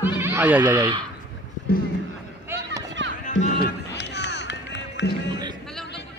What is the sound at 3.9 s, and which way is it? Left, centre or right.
Music, left.